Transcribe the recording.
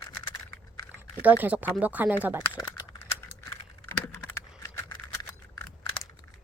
이걸 계속 반복하면서 맞추는 거예요.